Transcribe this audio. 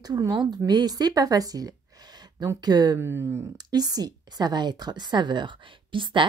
Tout le monde, mais c'est pas facile. Donc ici, ça va être saveur pistache.